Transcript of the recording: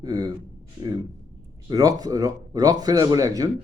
Rockefeller বলে একজন।